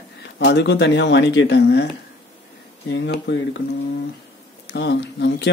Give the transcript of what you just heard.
அதுக்கும் தனியாக மணி கேட்டாங்க. எங்கே போய் எடுக்கணும்? நான் முக்கியமாக.